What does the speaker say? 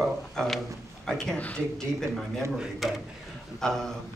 Well, I can't dig deep in my memory, but